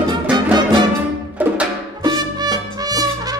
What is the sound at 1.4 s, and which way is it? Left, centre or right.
Music, centre.